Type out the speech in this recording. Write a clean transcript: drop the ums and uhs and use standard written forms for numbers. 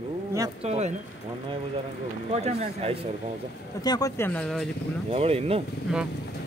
यहाँ तल होइन? नयाँ बजारमा कति टाइम लाग्छ? आइसहरू पाउँछ। त्यहाँ कति टाइम लाग्छ अहिले पुग्न? यहाँबाट हिँड्न?